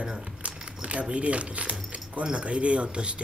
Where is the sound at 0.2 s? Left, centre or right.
Right.